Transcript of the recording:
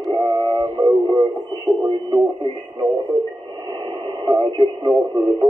Over sort of in northeast Norfolk, just north of the